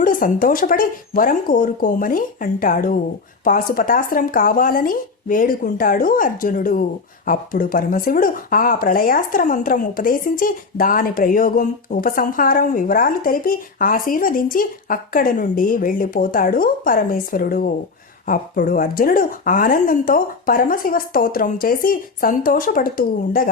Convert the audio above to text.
సంతోషపడి వరం కోరుకోమని అంటాడు. పాశుపతాస్త్రం కావాలని వేడుకుంటాడు అర్జునుడు. అప్పుడు పరమశివుడు ఆ ప్రళయాస్త్ర మంత్రం ఉపదేశించి దాని ప్రయోగం, ఉపసంహారం వివరాలు తెలిపి ఆశీర్వదించి అక్కడి నుండి వెళ్ళిపోతాడు పరమేశ్వరుడు. అప్పుడు అర్జునుడు ఆనందంతో పరమశివ స్తోత్రం చేసి సంతోషపడుతూ ఉండగా.